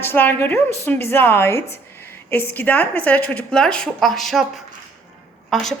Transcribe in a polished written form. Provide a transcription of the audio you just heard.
Ağaçlar görüyor musun bize ait? Eskiden mesela çocuklar şu ahşap.